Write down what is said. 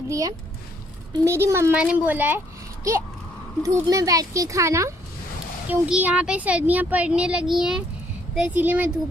दिया। मेरी मम्मा ने बोला है कि धूप में बैठ के खाना, क्योंकि यहाँ पे सर्दियाँ पड़ने लगी हैं, तो इसीलिए मैं धूप।